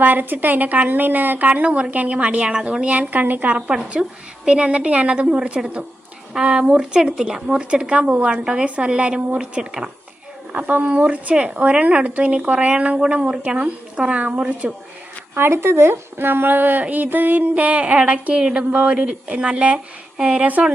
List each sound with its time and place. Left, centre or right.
0.0 s a woman's voice: right
3.7 s a woman's voice: centre
10.5 s speech: right
15.4 s speech: right